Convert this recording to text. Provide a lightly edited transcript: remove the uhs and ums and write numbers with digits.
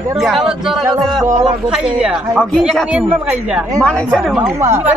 বিশালত যোৱাৰ আগতে অলপ খাই যা। অ, কি এক মিনিটমান খাই যা। মানে।